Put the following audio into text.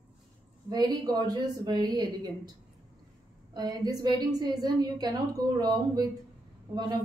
Very gorgeous, very elegant. In this wedding season, you cannot go wrong with one of